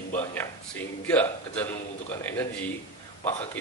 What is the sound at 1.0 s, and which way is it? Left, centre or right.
Speech, centre.